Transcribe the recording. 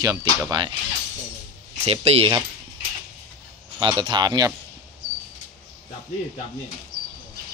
ชื่อมติดเอาไว้ safety ครับ มาตรฐานครับ จับนี่จับนี่